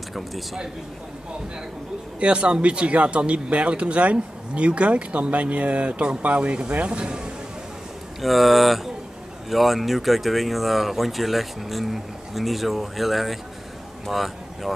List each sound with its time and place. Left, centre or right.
2.1 s speech: right
6.9 s speech: right
8.2 s speech: centre